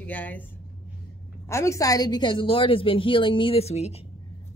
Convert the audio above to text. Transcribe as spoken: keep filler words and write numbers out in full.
You guys, I'm excited because the Lord has been healing me this week.